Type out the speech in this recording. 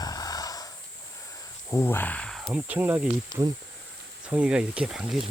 우와, 엄청나게 이쁜 송이가 이렇게 반겨줍니다.